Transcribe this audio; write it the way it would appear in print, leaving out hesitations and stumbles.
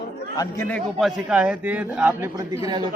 आणखीन एक उपासिका आहे, ते आपली प्रतिक्रिया.